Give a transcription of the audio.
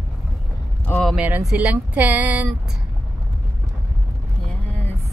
Oh, meron silang tent. Yes.